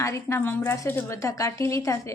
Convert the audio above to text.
આ રીતના મમરા છે તે બધા કાઢી લીધા છે.